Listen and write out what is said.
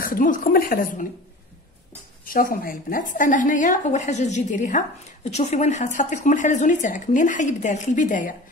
نخدموا لكم الحلزوني. شوفوا معايا البنات، أنا هنايا أول حاجة تجي ديريها تشوفي وين حتحطي لكم الحلزوني تاعك، منين حيبدا لك البداية.